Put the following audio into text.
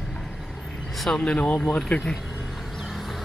सामने नवाब मार्केट है।